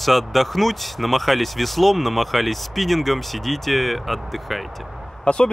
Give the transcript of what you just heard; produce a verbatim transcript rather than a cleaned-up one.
Отдохнуть, намахались веслом, намахались спиннингом, сидите, отдыхайте. Особенно